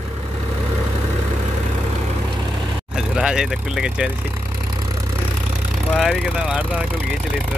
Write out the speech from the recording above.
आज राज है तो कुल लेके चल जी मारी के दम हरदम कुल घींच लेते।